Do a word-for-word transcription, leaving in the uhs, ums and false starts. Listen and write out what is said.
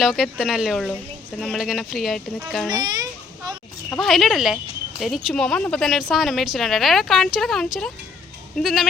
ലോകം എത്തണല്ലേ ഉള്ളൂ. അപ്പം നമ്മളിങ്ങനെ ഫ്രീ ആയിട്ട് നിൽക്കുകയാണ്. അപ്പോൾ അതിലിടല്ലേ? നിച്ചുമോ വന്നപ്പോൾ തന്നെ ഒരു സാധനം മേടിച്ചിട്ടുണ്ട്. എടാ, കാണിച്ചിടാ കാണിച്ചിടാ. എന്തെന്നാ?